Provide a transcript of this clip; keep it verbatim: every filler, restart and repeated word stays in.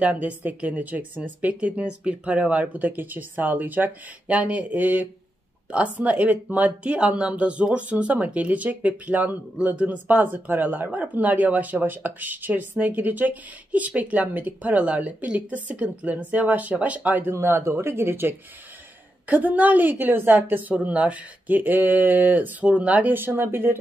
Destekleneceksiniz. Beklediğiniz bir para var. Bu da geçiş sağlayacak. Yani e, aslında evet maddi anlamda zorsunuz ama gelecek ve planladığınız bazı paralar var. Bunlar yavaş yavaş akış içerisine girecek. Hiç beklenmedik paralarla birlikte sıkıntılarınız yavaş yavaş aydınlığa doğru girecek. Kadınlarla ilgili özellikle sorunlar e, sorunlar yaşanabilir.